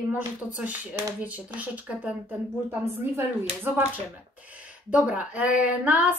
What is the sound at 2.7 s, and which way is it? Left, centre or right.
Speech, right.